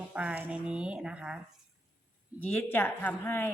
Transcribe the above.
ไปในนี้นะคะ ยีสต์จะทำให้